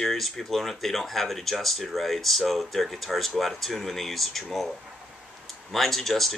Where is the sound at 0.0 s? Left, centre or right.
Centre.